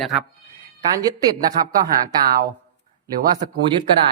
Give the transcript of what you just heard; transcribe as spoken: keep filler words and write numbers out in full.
นะครับ การยึดติดนะครับก็หากาว หรือว่าสกรูยึดก็ได้